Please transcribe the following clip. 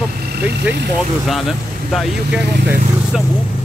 bem dizer, imóvel já, né? Daí o que acontece? O SAMU